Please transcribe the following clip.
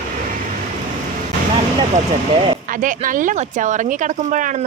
നല്ല കൊച്ചല്ലേ? അതെ, നല്ല കൊച്ചാ. ഉറങ്ങിക്കിടക്കുമ്പോഴാണെന്ന്.